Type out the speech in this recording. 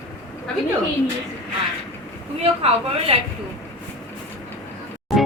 খাবি তো? খেয়ে নিয়েছি। হ্যাঁ, তুমিও খাও পামেলা একটু।